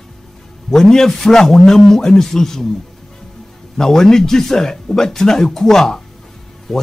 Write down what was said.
W'ani afira honam mu ne sunsum mu, na w'ani gye sɛ wobɛtena ekuo a.